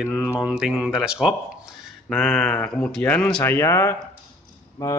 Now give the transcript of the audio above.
Mounting teleskop. Nah, kemudian saya